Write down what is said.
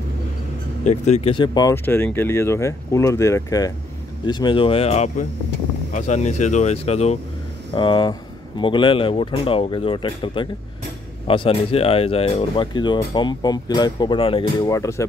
एक तरीके से पावर स्टीयरिंग के लिए जो है कूलर दे रखा है, जिसमें जो है आप आसानी से जो है इसका जो मुगलैल है वो ठंडा हो गया जो है ट्रैक्टर तक आसानी से आए जाए। और बाकी जो है पंप की लाइफ को बढ़ाने के लिए वाटर।